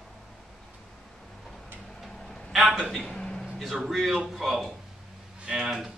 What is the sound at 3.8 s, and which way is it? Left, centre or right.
Speech, centre.